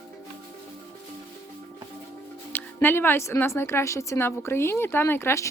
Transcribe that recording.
На Levi's у нас найкраща ціна в Україні та найкращі.